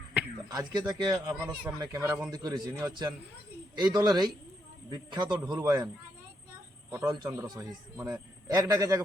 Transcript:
তো আজকে তাকে আপনাদের সামনে ক্যামেরাবন্দি করেছি, ইনি হচ্ছেন এই দলেরই বিখ্যাত ঢোল বায়ন পটল চন্দ্র সহিস, মানে এক ডাকে যাকে।